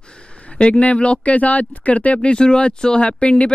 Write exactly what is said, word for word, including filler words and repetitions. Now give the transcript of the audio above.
एक नए व्लॉग के साथ करते हैं अपनी शुरुआत। So happy independence.